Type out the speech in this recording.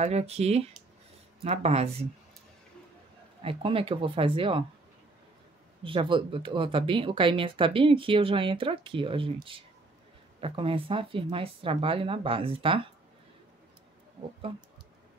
Aqui na base. Aí, como é que eu vou fazer, ó? Já vou, ó, tá bem, o caimento tá bem aqui, eu já entro aqui, ó, gente. Pra começar a firmar esse trabalho na base, tá? Opa.